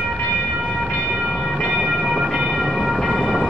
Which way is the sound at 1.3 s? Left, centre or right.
Centre.